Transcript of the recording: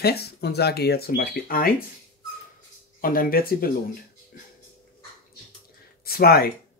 Fest und sage ihr zum Beispiel 1 und dann wird sie belohnt. 2.